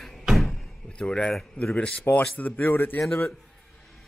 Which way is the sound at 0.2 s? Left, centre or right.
Centre.